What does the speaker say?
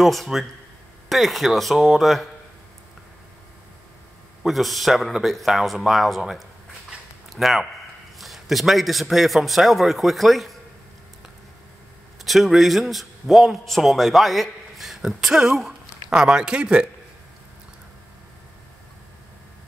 Just ridiculous order with just 7 and a bit thousand miles on it. Now, this may disappear from sale very quickly for two reasons. One, someone may buy it, and two, I might keep it.